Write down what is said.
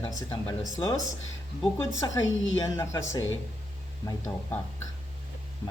Si Tambaloslos, bukod sa kahihiyan na kasi, may topak.